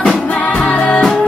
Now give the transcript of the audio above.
Matter.